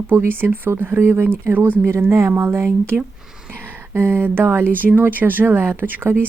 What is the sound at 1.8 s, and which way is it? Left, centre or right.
Speech, right.